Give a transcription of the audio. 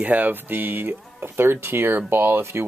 We have the third tier ball, if you